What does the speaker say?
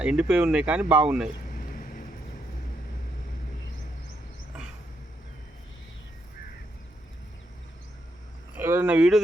ఎండిపోయి ఉన్నాయి కానీ బాగున్నాయి. ఎవరైనా వీడియో.